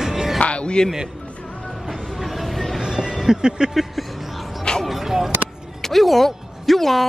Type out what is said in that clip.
All right, we in there. Oh, you won't. You won't.